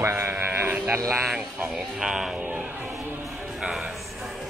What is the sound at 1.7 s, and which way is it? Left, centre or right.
Speech, centre.